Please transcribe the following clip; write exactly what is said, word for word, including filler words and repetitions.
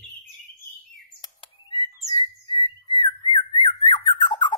(no speech)